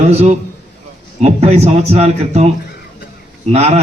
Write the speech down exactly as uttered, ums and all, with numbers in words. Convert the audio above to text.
ఈరోజు ముప్పై సంవత్సరాల క్రితం నారా.